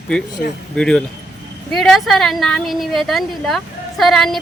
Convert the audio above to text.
बीडीओला. BDO सरांना आम्ही निवेदन दिलं. सरांनी.